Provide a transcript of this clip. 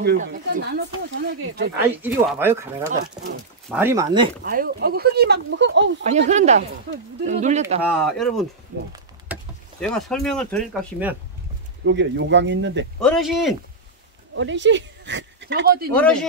일단 나눠고 저녁에. 아이, 이리 와봐요, 카메라가. 말이 많네. 아유, 어구 흙이 막 흙, 어우. 아니야, 흐른다. 눌렸다. 자, 여러분. 제가 설명을 드릴 값이면 여기 요강이 있는데. 어르신! 어르신. 저것도 있는데. 어르신!